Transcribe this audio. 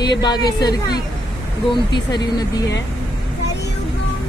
ये बागेश्वर की गोमती सरयू नदी है।